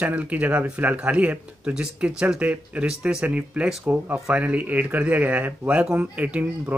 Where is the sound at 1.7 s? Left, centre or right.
Centre.